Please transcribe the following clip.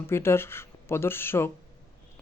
Computer প্রদর্শক।